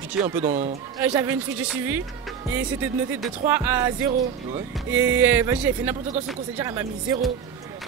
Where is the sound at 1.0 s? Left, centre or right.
Centre.